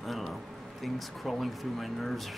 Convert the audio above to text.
I don't know, things crawling through my nerves or